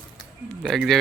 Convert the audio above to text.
এক জায়গায়।